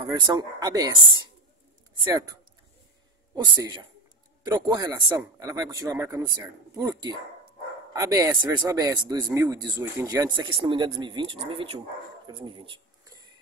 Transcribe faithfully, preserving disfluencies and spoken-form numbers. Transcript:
A versão A B S, certo? Ou seja, trocou a relação, ela vai continuar marcando certo. Por quê? A B S, versão A B S dois mil e dezoito em diante, isso aqui se não me engano é dois mil e vinte, dois mil e vinte e um, dois mil e vinte.